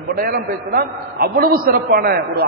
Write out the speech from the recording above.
ரொம்ப நேரம் பேசினா அவ்வளவு சிறப்பான ஒரு.